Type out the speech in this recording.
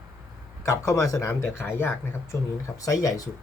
กลับเข้ามาสนามแต่ขายยากนะครับ ช่วงนี้นะครับไซส์ใหญ่สุด